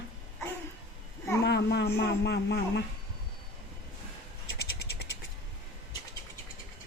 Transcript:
Ma, ma, ma, ma, ma, ma.